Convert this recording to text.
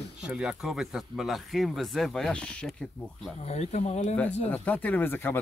של יעקב, את המלאכים וזה, והיה שקט מוחלט. ראית מראה להם את זה? נתתי להם איזה כמה.